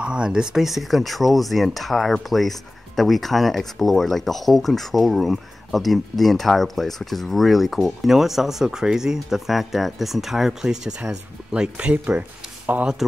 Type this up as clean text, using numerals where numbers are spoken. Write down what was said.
On. This basically controls the entire place that we kind of explored, like the whole control room of the entire place, which is really cool. You know what's also crazy? The fact that this entire place just has like paper all through.